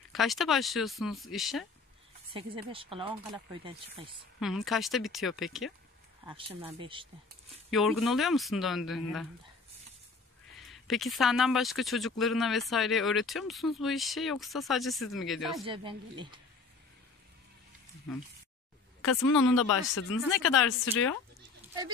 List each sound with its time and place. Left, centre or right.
0.1 s speech: centre
2.3 s speech: centre
4.4 s speech: centre
6.2 s speech: centre
7.7 s speech: centre
10.7 s speech: centre
15.6 s speech: centre
18.9 s speech: centre
20.0 s speech: left